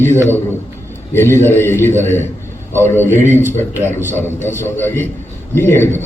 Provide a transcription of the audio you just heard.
ಎಲ್ಲಿದ್ದಾರೆ ಅವರು, ಎಲ್ಲಿದ್ದಾರೆ, ಎಲ್ಲಿದ್ದಾರೆ ಅವರು, ಲೇಡಿ ಇನ್ಸ್ಪೆಕ್ಟರ್ ಯಾರು ಸರ್ ಅಂತ. ಸೊ ಹಾಗಾಗಿ ನೀನು ಹೇಳ್ಬೇಕು.